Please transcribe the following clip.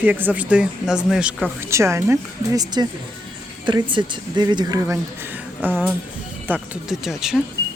Як завжди, на знижках чайник 239 гривень. Так, тут дитяче.